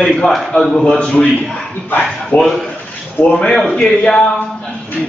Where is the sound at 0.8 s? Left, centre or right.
Centre.